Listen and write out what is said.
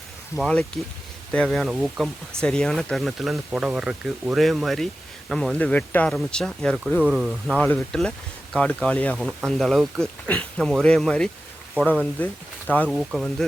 வாழைக்கு தேவையான ஊக்கம் சரியான தருணத்தில் அந்த புடை வர்றதுக்கு ஒரே மாதிரி நம்ம வந்து வெட்ட ஆரம்பித்தா ஏறக்குறைய ஒரு 4 வெட்டில் காடு காலியாகணும். அந்த அளவுக்கு நம்ம ஒரே மாதிரி புடை வந்து தார் ஊக்கம் வந்து.